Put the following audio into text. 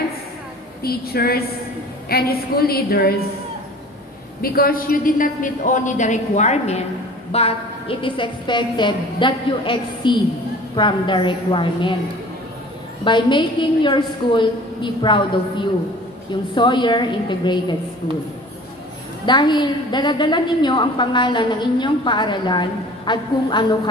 Teachers, and school leaders, because you did not meet only the requirement, but it is expected that you exceed from the requirement by making your school be proud of you, yung Sawyer Integrated School. Dahil dala-dala ninyo ang pangalan ng inyong paaralan at kung ano.